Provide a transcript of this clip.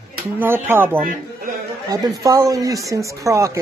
Not a problem. I've been following you since Crockett.